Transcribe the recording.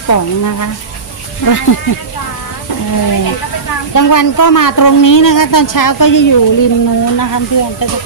ป๋องนะคะ กลางวันก็มาตรงนี้นะคะ ตอนเช้าก็จะอยู่ริมนู้นนะคะเพื่อนก็จะ